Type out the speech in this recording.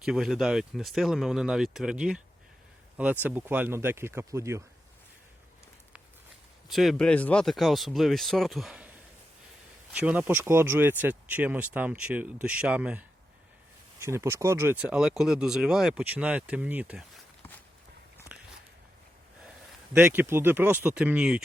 Які виглядають нестиглими, вони навіть тверді, але це буквально декілька плодів. Це Брейс 2 така особливість сорту. Чи вона пошкоджується чимось там, чи дощами, чи не пошкоджується, але коли дозріває, починає темніти. Деякі плоди просто темніють.